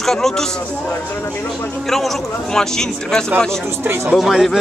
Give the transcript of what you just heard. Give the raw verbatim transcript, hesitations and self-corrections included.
Jucat Lotus? Era un joc cu mașini, trebuia să faci Lotus trei sau Bă, mai devreme.